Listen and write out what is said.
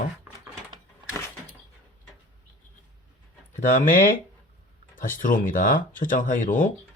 그 다음에 다시 들어옵니다. 철장 사이로.